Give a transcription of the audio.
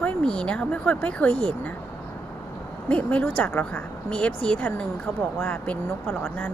ค่อยมีนะคะไม่เคยเห็นนะ ไม่รู้จักหรอกค่ะ มี FC ท่านหนึ่งเขาบอกว่าเป็นนกปลอดหน้า